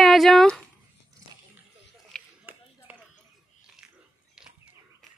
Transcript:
आ जाओ।